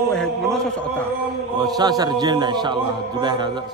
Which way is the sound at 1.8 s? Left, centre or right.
Centre.